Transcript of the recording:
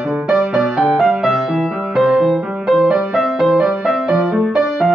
(no speech)